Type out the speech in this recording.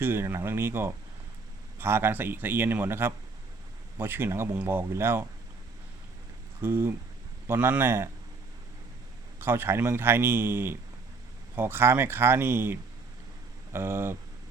ชื่อหนังเรื่องนี้ก็ พากันสะอิกสะเอียนไปหมดนะครับ เพราะชื่อหนังก็บ่งบอกอยู่แล้ว คือตอนนั้นเนี่ย เข้าฉายในเมืองไทยนี่ พ่อค้าแม่ค้านี่